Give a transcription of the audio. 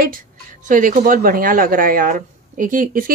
सो ये देखो बहुत बढ़िया लग रहा है यार। एक ही इसकी।